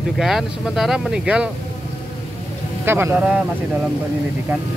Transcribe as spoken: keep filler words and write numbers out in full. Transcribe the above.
Dugaan sementara meninggal kapan? Sementara masih dalam penyelidikan.